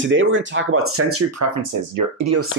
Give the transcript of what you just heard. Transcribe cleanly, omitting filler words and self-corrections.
Today we're going to talk about sensory preferences, your idiosyncrasies.